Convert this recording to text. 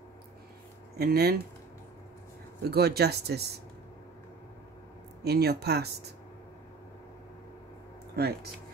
And then we got justice in your past. Right.